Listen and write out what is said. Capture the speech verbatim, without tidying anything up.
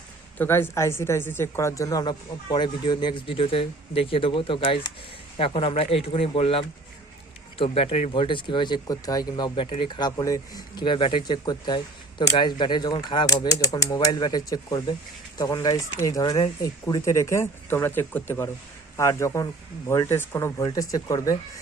তো গাইজ, আইসি টাইসি চেক করার জন্য আমরা পরে ভিডিও, নেক্সট ভিডিওতে দেখিয়ে দেবো। তো গাইজ, এখন আমরা এইটুকুনি বললাম। তো ব্যাটারির ভোল্টেজ কীভাবে চেক করতে হয় কিংবা ব্যাটারি খারাপ হলে কীভাবে ব্যাটারি চেক করতে হয়। তো গাইজ, ব্যাটারি যখন খারাপ হবে, যখন mobile battery check করবে, তখন গাইজ এই ধরনের এই কুড়িতে রেখে তোমরা চেক করতে পারো। আর যখন ভোল্টেজ কোনো ভোল্টেজ চেক করবে।